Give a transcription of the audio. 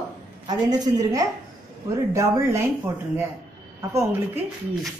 அதை என்ன செஞ்சிருங்க, ஒரு டபுள் லைன் போட்டுருங்க. அப்போ உங்களுக்கு ஈஸி.